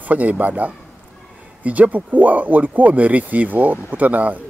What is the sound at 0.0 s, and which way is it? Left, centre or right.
Speech, right.